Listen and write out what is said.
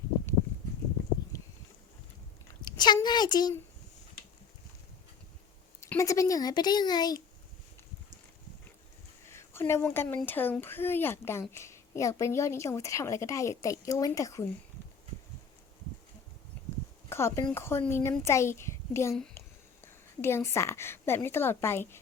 ช่างง่ายจริง มันจะเป็นอย่างนั้นไปได้ยังไง คนในวงการบันเทิงเพื่ออยากดัง อยากเป็นยอดนิยมจะทำอะไรก็ได้ แต่ยกเว้นแต่คุณ ขอเป็นคนมีน้ำใจเดียงสาแบบนี้ตลอดไป